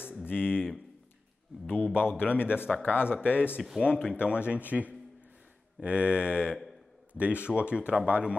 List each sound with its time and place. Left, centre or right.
0.2 s speech: left
1.7 s speech: left
4.1 s speech: right